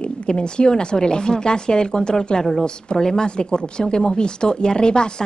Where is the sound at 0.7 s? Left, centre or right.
Left.